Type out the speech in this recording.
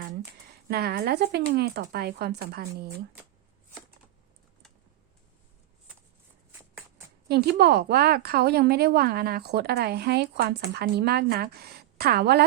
นั้นนะคะแล้วจะเป็นยังไงต่อไปความสัมพันธ์นี้ อย่างที่บอกว่าเขายังไม่ได้วางอนาคตอะไรให้ความสัมพันธ์นี้มากนัก ถามว่าแล้ว